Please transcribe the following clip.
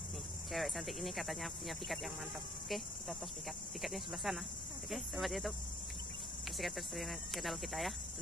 Nih, cewek cantik ini katanya punya pikat yang mantap. Oke, kita tos pikat. Pikatnya sebelah sana. Oke, sahabat YouTube, saksikan terus channel kita ya.